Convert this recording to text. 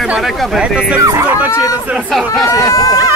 Marek a Betty. To se musí otočit, to se musí otočit.